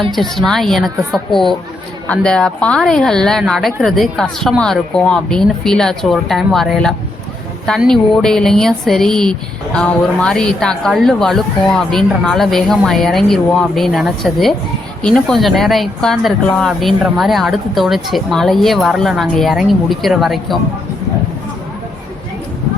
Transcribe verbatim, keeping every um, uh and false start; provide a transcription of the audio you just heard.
ஆரம்பிச்சிருச்சுன்னா எனக்கு சப்போ அந்த பாறைகளில் நடக்கிறது கஷ்டமாக இருக்கும் அப்படின்னு ஃபீல் ஆச்சு. ஒரு டைம் வரையில தண்ணி ஓடையிலையும் சரி, ஒரு மாதிரி த கல் வழுக்கும் அப்படின்றனால வேகமாக இறங்கிருவோம் அப்படின்னு நினச்சது. இன்னும் கொஞ்சம் நேரம் உட்காந்துருக்கலாம் அப்படின்ற மாதிரி அடுத்து தோணுச்சு. மழையே வரல நாங்கள் இறங்கி முடிக்கிற வரைக்கும்.